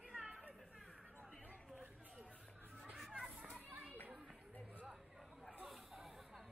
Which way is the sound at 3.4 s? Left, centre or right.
Right.